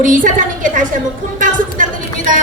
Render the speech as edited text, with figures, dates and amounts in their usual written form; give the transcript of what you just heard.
우리 이사장님께 다시 한번 큰 박수 부탁드립니다.